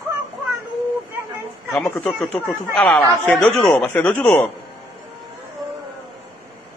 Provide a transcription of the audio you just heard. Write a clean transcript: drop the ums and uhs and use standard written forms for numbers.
Quando o vermelho fica. Calma que eu tô. Ah lá, acendeu de novo, acendeu de novo.